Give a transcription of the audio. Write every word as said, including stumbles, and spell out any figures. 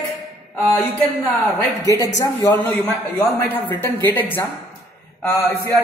Uh, you can uh, write GATE exam. You all know, you might, you all might have written GATE exam. Uh, if you are